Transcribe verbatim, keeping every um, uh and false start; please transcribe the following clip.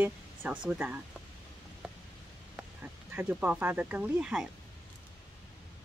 小苏打，它它就爆发的更厉害了。